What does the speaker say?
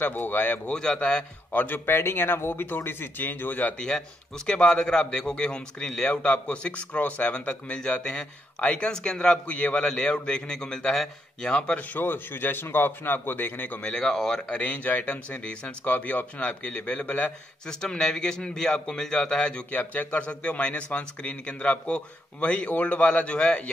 है वो गायब हो जाता है और जो पैडिंग है ना वो भी थोड़ी सी चेंज हो जाती है। उसके बाद अगर आप देखोगे home screen layout आपको 6x7 तक मिल जाते हैं। आइकन्स के अंदर आपको ये वाला लेआउट देखने को मिलता है। यहाँ पर शो सजेशन का ऑप्शन आपको देखने को मिलेगा और arrange items in recents का भी ऑप्शन आपके लिए अवेलेबल है। सिस्टम नेविगेशन भी आपको मिल जाता है जो कि आप चेक कर सकते हो। -1 स्क्रीन के अंदर आपको वही ओल्ड वाला जो है।